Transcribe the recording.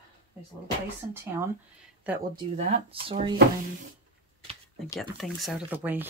There's a little place in town that will do that. Sorry, I'm getting things out of the way.